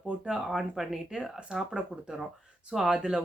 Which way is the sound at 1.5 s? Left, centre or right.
Right.